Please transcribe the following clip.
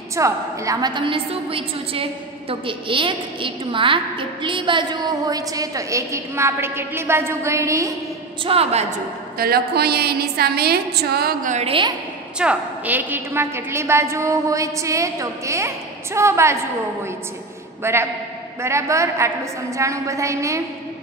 6. એટલે આમાં તમને શું પૂછ્યું છે? તો કે એક ઈંટમાં કેટલી બાજુઓ હોય છે? તો એક ઈંટમાં આપણે કેટલી બાજુ ગણી? 6 બાજુ. તો લખો અહીંયા એની સામે 6 ગળે 6. એક ઈંટમાં કેટલી બાજુઓ હોય છે? તો કે 6 બાજુઓ હોય છે. બરાબર? આટલું સમજાણું બધાયને?